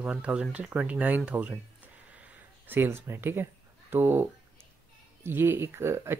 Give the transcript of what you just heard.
1000 से 29,000 सेल्स में, ठीक है। तो ये एक।